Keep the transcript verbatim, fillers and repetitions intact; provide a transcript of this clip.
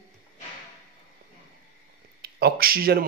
Oxygen.